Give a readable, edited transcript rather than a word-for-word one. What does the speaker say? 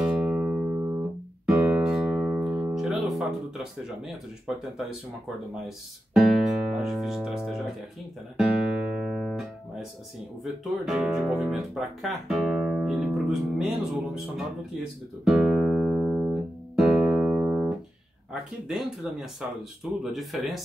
Tirando o fato do trastejamento, a gente pode tentar isso em uma corda mais difícil de trastejar, que é a quinta, né? Mas, assim, o vetor de movimento para cá, ele produz menos volume sonoro do que esse vetor. Aqui dentro da minha sala de estudo, a diferença